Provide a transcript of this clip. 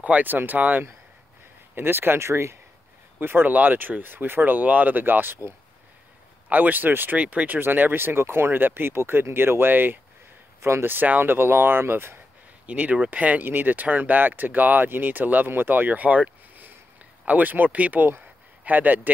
Quite some time. In this country, we've heard a lot of truth. We've heard a lot of the gospel. I wish there were street preachers on every single corner that people couldn't get away from the sound of alarm of you need to repent, you need to turn back to God, you need to love Him with all your heart. I wish more people had that.